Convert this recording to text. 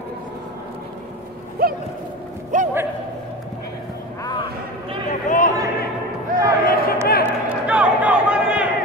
Go, go, run it in.